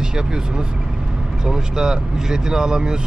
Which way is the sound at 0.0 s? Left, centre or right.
Centre.